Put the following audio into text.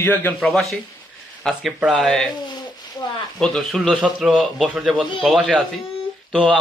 একজন প্রবাসী, আজকে প্রায় কত 16-17 বছর যাবৎ প্রবাসে আছি। তো।